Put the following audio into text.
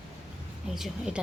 এই যে এটা।